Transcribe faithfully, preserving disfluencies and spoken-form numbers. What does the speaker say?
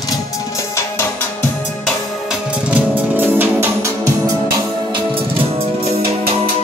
(no speech)